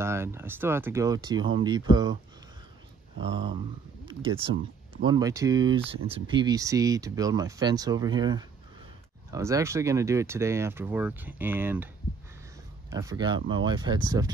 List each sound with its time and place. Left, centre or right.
0.0 s speech: centre
3.2 s speech: right
12.9 s speech: centre